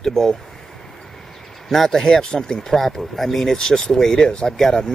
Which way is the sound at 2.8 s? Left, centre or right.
Centre.